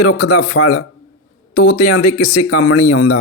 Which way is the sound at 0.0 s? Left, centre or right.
Left.